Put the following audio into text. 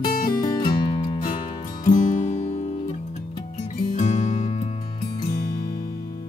(no speech)